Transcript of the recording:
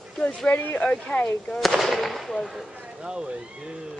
Guys ready? Okay, go to clovers. That was good.